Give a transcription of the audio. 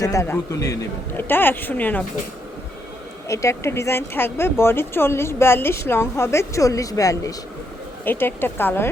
তারা। দ্রুত নিয়ে নেবেন। এটা 199। এটা একটা ডিজাইন থাকবে, বডি 40-42, লং হবে 40-42। এটা একটা কালার।